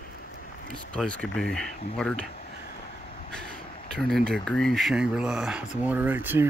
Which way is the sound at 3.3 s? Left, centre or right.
Centre.